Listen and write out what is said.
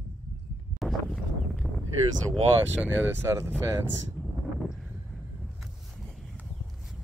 Here's a wash on the other side of the fence.